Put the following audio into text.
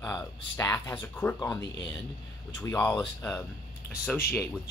staff has a crook on the end, which we all associate with